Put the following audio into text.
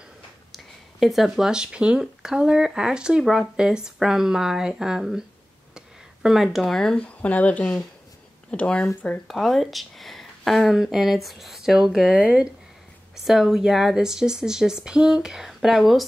It's a blush pink color. I actually brought this from my dorm when I lived in a dorm for college, and it's still good. So yeah, this just is just pink, but I will